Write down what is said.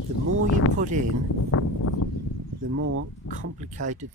The more you put in, the more complicated